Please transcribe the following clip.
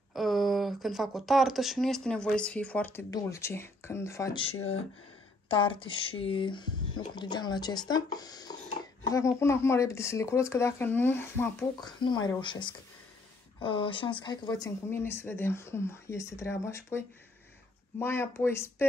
Când fac o tartă și nu este nevoie să fie foarte dulce când faci tarte și lucruri de genul acesta. Așa că mă pun acum repede să le curăț, că dacă nu mă apuc, nu mai reușesc. Și am zis că hai că vă țin cu mine să vedem cum este treaba și apoi mai apoi sper.